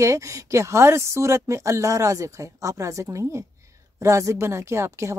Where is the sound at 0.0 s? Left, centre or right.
Right.